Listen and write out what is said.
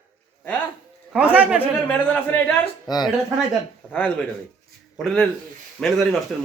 হ্যাঁ, হোটেলের ম্যানেজার আছে না এটার? হ্যাঁ। এটা থানায় দেন। থানায় দেবো এটা। হোটেলের ম্যানেজারই নষ্টের।